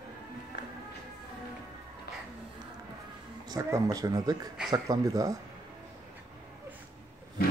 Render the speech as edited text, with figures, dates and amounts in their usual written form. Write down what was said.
Saklambaç oynadık. Saklan bir daha.